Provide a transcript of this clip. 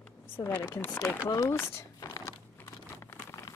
so that it can stay closed.